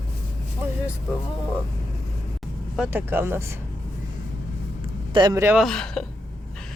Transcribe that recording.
Ми вже спимо. Отака в нас темрява.